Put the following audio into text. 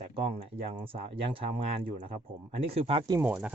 แต่กล้องเนี่ยยังทำงานอยู่นะครับผม อันนี้คือ parking mode นะครับ